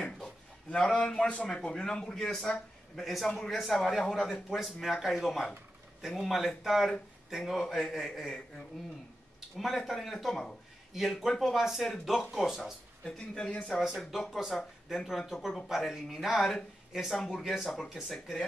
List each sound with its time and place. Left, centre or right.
0.2 s a sound: centre
1.5 s speech: centre
7.6 s speech: centre
9.6 s speech: centre
13.0 s speech: centre
13.7 s speech: centre